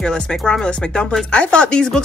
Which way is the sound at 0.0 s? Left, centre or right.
Centre.